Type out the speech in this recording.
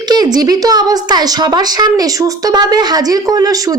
জীবিত অবস্থায় সবার সামনে সুস্থভাবে হাজির করলো।